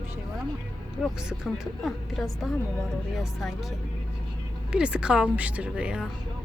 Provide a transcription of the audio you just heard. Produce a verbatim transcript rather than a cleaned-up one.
Bir şey var ama. Yok, sıkıntı mı? Biraz daha mı var oraya sanki? Birisi kalmıştır veya.